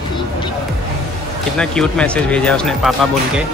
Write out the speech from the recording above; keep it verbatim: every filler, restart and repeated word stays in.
कितना cute message भेजा उसने पापा बोल के।